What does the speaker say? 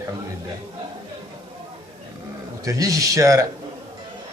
الحمد لله. وتهييج الشارع.